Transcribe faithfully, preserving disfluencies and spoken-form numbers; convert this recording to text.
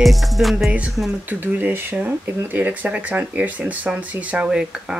Ik ben bezig met mijn to-do-listje. Ik moet eerlijk zeggen, ik zou in eerste instantie zou ik